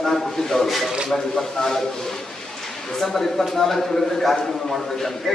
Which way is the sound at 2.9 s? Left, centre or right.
Centre.